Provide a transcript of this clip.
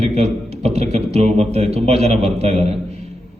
ಪತ್ರಕರ್ತರು ಮತ್ತು ತುಂಬ ಜನ ಬರ್ತಾ ಇದ್ದಾರೆ.